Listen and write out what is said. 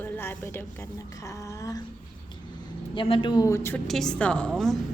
บอร์ไลน์เบอร์เดียวกันนะคะ เดี๋ยวมาดูชุดที่สอง